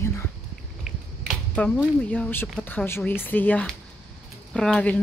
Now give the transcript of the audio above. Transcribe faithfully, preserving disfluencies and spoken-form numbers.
По-моему, я уже подхожу, если я правильно.